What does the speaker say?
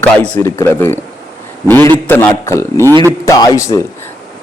ஆயுசு இருக்கிறது. நீடித்த நாட்கள், நீடித்த ஆயுசு.